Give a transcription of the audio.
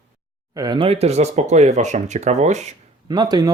No i też zaspokoję Waszą ciekawość. Na tej